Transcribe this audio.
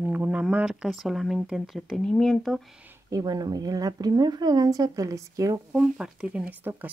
Ninguna marca, es solamente entretenimiento. Y bueno, miren, la primera fragancia que les quiero compartir en esta ocasión.